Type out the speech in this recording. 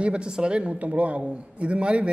அதிகபட்ச செலவே 150 ரூபா ஆகும். இது மாதிரி.